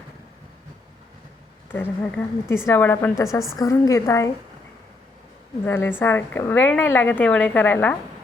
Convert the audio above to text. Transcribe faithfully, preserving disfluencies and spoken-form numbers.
तर बघा, मी तिसरा वडा पण तसाच करून घेत आहे. झाले सारखं वेळ नाही लागत हे वडे करायला.